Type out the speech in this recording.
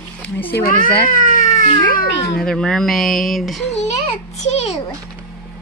Let me see, what is that? Mermaid. Another mermaid. Look, too.